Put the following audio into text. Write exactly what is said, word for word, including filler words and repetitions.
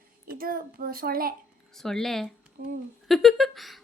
ಇದು ಬ- ಸೊಳ್ಳೆ. ಸೊಳ್ಳೆ. ಹ್ಞೂ.